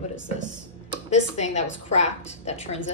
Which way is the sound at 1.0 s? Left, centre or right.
Left.